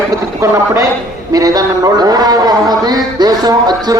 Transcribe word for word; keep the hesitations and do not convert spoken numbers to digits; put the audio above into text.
తిప్పుకున్నప్పుడే మీరు ఏదన్నా నోళ్ళు. మూడవ బహుమతి దేశం అచ్చిర.